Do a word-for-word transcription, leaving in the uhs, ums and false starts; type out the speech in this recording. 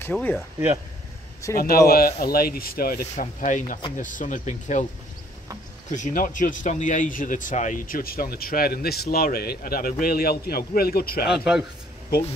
Kill you. Yeah. I know a, a lady started a campaign, I think her son had been killed, because you're not judged on the age of the tyre, you're judged on the tread, and this lorry had had a really old, you know, really good tread. And both. But